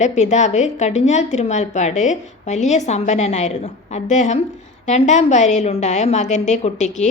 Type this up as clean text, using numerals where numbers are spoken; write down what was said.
പിതാവ് കടിഞ്ഞാൽ തിരുമാൽപ്പാട് വലിയ സമ്പന്നനായിരുന്നു. അദ്ദേഹം രണ്ടാം ഭാര്യയിലുണ്ടായ മകന്റെ കുട്ടിക്ക്